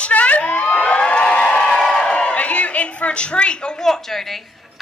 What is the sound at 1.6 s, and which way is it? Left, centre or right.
A woman's voice, centre.